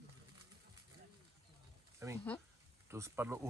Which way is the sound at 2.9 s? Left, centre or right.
Centre.